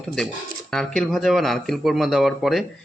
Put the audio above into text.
দেবো। নারকেল ভাজা বা নারকেল কোরমা দেওয়ার পরে।